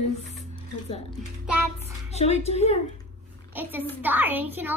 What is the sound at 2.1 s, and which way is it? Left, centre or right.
Speech, centre.